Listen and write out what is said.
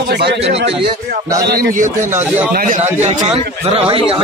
बात करने के लिए। नाज़रीन, ये थे नाजिया खान।